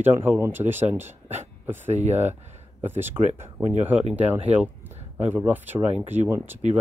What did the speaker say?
You don't hold on to this end of this grip when you're hurtling downhill over rough terrain, because you want to be